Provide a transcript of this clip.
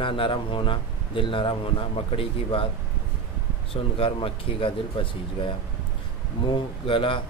नरम होना, दिल नरम होना। मकड़ी की बात सुनकर मक्खी का दिल पसीज गया। मुंह गला।